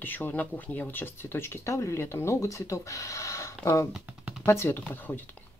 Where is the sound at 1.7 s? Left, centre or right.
Left.